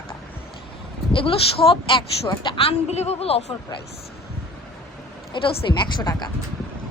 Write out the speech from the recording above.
এগুলো সব 100, একটা unbelievable offer price. এটাও সেম 100 টাকা।